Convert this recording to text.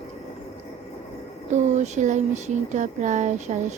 তো সেলাই মেশিনটা প্রায় সাড়ে